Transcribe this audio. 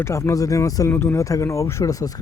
আপনারা যদি আমার চ্যানেল নতুন হয়ে থাকেন, অবশ্যই সাবস্ক্রাইব।